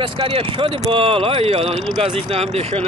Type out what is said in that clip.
Pescaria show de bola. Olha aí, ó, o lugarzinho que nós vamos deixando.